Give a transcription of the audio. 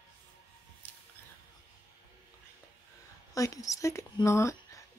Like, it's like not.